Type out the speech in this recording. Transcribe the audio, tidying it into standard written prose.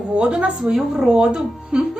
Воду на свою вроду.